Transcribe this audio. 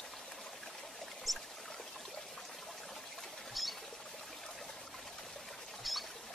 (no speech)